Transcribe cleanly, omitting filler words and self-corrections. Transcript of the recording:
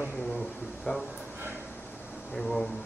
এবং শিখতাম এবং।